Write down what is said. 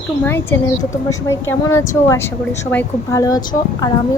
To my channel. তো তোমরা সবাই কেমন আছো? আশা করি সবাই খুব ভালো আছো, আর আমিও।